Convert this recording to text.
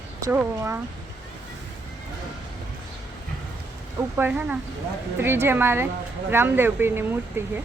જો આ ઉપર હે ને ત્રીજે મારે રામદેવ પીરની મૂર્તિ છે.